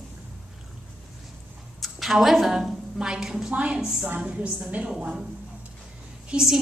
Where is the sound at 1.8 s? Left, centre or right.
Centre.